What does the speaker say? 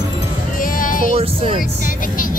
Yay, 4 cents. I can't